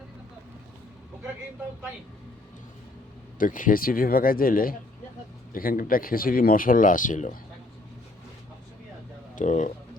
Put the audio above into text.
তো খিচুড়ি পাকাইতে এলে এখানকার একটা খিচুড়ি মশলা ছিল। তো।